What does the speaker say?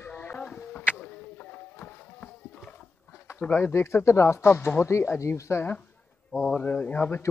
तो गाइस देख सकते हैं रास्ता बहुत ही अजीब सा है और यहाँ पे।